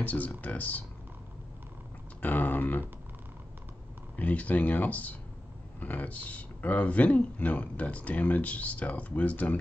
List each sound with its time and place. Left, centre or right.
0.0 s speech: left
2.2 s a sound: left
4.2 s speech: left